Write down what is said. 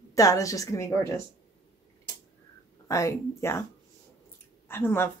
That is just gonna be gorgeous. Yeah, I'm in love.